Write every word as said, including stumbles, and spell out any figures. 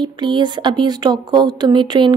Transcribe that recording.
Please अभी इस dog को तुम्हें ट्रेन।